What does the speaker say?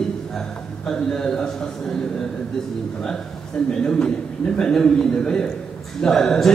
الأشخاص الذاتيين طبعا حتى المعنويين، حنا المعنويين دابا ياك؟ لا.